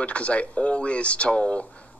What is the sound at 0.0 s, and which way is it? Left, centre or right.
Speech, left.